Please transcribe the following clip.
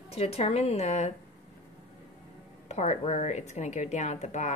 To determine the part where it's going to go down at the bottom,